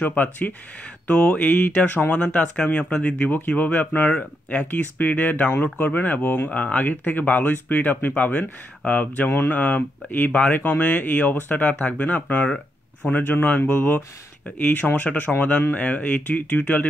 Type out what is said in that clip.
পাচ্ছি। তো এইটার সমাধানটা আজকে আমি আপনাদের দিব, কিভাবে আপনার একই স্পিডে ডাউনলোড করবেন এবং আগের থেকে ভালো স্পিড আপনি পাবেন। যেমন এই বাড়ে কমে এই অবস্থাটা আর থাকবে না আপনার ফোনের জন্য। আমি বলবো এই সমস্যাটা সমাধান এই টিউটোরিয়ালটি।